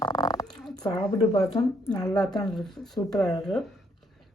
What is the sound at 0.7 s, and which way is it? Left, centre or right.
Speech, centre.